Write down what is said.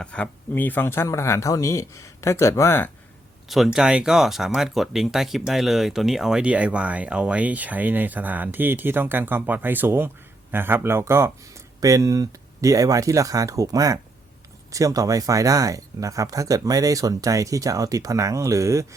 ครับ มีฟังก์ชันมาตรฐานเท่านี้ ถ้าเกิดว่า สนใจก็สามารถกดลิงก์ใต้คลิปได้เลย ตัวนี้เอาไว้ DIY เอาไว้ใช้ในสถานที่ที่ต้องการความปลอดภัยสูงนะครับ แล้วก็เป็น DIY ที่ราคาถูกมาก เชื่อมต่อ Wi-Fi ได้นะครับ ถ้าเกิดไม่ได้สนใจที่จะเอาติดผนังหรือ